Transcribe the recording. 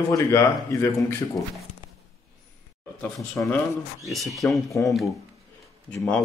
Eu vou ligar e ver como que ficou. Tá funcionando. Esse aqui é um combo de mouse.